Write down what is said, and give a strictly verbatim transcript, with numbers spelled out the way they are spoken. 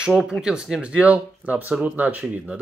Что Путин с ним сделал, абсолютно очевидно.